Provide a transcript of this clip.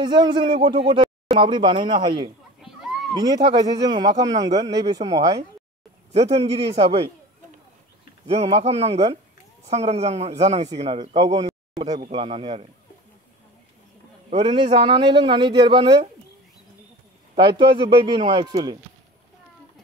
जों जोंनि गथ' गथाय माबोरै बानायनो हायो, बिनि थाखायसो जोङो मा खालामनांगोन, नैबे समावहाय जोथोनगिरि हिसाबै जोङो मा खालामनांगोन, सांग्रां जानांसिगोन आरो गाव गावनि गथायफोरखौ लानानै। आरो ओरैनो जानानै लोंनानै देरबानो दायथ'आ जोब्बाय बे नङा एक्सुवेलि।